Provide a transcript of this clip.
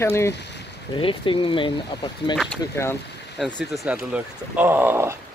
Ga nu richting mijn appartementje toe gaan en ziet eens naar de lucht. Oh.